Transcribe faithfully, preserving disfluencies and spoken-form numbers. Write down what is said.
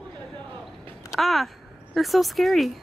Ah, they're so scary.